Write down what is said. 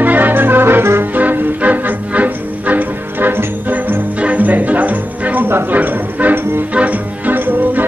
Lenta, non tanto veloce.